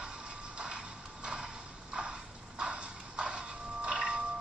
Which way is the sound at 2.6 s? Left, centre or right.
Right.